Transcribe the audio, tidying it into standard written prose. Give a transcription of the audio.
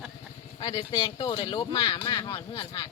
ไปได้แต่งโตได้ลบมา มาฮอดเฮือนหัก